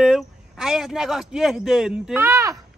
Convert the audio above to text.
Aí esse negócio de herdeiro, não tem? Ah!